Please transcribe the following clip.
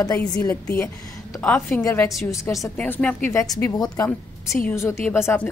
ज़्यादा इजी लगती है। तो आप finger wax use कर सकते हैं, उसमें आपकी वैक्स भी बहुत कम से यूज़ होती है, बस आपने।